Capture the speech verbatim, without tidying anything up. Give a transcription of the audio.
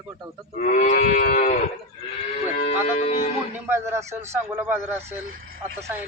गोठा होता तो. बरं, आता तुम्ही मोडनिंब बाजार असेल, सांगोला बाजार असेल, आता सांगितलं.